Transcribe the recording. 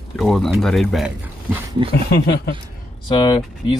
Oh, and the red bag. So these